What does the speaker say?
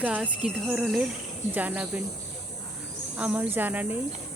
গাছ কী ধরনের জানাবেন, আমার জানা নেই।